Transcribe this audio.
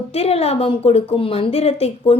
புத்திர லாபம் கொடுக்கும் மந்திரத்தை கொண்டு.